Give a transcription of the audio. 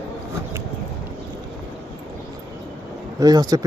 এই হচ্ছে।